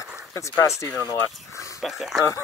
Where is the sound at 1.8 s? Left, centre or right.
Centre.